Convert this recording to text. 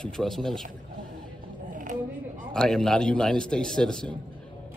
We Trust Ministry. I am not a United States citizen.